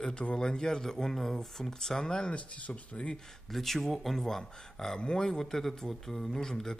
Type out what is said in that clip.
Этого ланьярда, он в функциональности, собственно, и для чего он вам. А мой вот этот вот нужен для